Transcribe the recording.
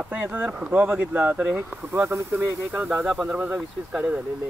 आता याचा जर फुटवा बघितला तर हे फुटवा कमीत कमी एकाला 10-10, 15-15, 20-20 काड्या झालेले.